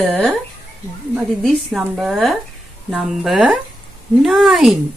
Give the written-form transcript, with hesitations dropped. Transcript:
What is this number? Number 9.